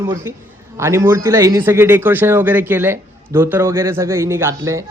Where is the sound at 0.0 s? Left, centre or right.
Centre.